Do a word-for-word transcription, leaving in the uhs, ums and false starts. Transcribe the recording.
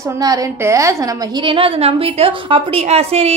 சொன்னாருன்ட்டு. So நம்ம ஹீரோயினும் அதை நம்பிட்டு அப்படியா சரி.